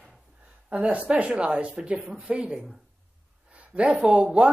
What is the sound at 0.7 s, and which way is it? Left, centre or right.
Speech, right.